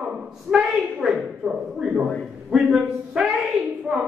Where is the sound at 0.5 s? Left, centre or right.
Centre.